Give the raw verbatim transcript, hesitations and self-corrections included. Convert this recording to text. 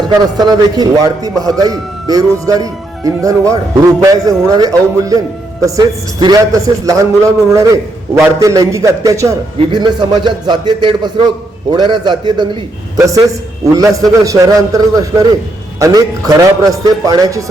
सरकार असताना देखील वाढती महागाई, बेरोजगारी, इंधनवाढ, रुपयाचे होणारे अवमूल्यन, तसेच स्त्रिया तसेच लहान मुलांवर होणारे वाढते लैंगिक अत्याचार, विभिन्न समाजात जातीय तेढ पसरवत होणाऱ्या जातीय दंगली, तसेच उल्हासनगर शहरांतर्गत असणारे अनेक खराब रस्ते, पाण्याची.